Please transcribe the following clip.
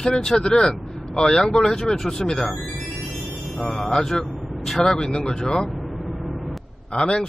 키는 차들은 양보를 해주면 좋습니다. 아주 잘하고 있는 거죠. 암행.